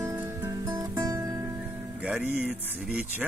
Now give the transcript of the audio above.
Горит свеча.